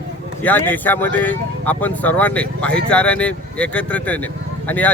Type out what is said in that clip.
या देशामध्ये आपण सर्वांनी भाईचाऱ्याने, एकत्रिततेने आणि या.